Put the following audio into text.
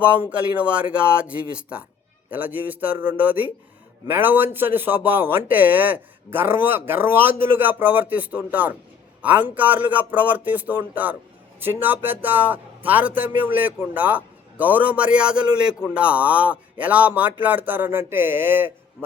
స్వభావం కలిగిన వారుగా జీవిస్తారు. ఎలా జీవిస్తారు? రెండోది మెడవంచని స్వభావం, అంటే గర్వాంధులుగా ప్రవర్తిస్తుంటారు, అహంకారులుగా ప్రవర్తిస్తూ ఉంటారు. చిన్న పెద్ద తారతమ్యం లేకుండా, గౌరవ మర్యాదలు లేకుండా ఎలా మాట్లాడతారనంటే.